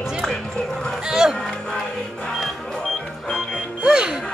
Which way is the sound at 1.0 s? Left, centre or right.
Centre.